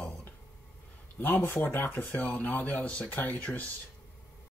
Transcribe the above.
Long before Dr. Phil and all the other psychiatrists.